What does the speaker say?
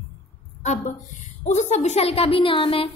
अब उस सबशेल का भी नाम है।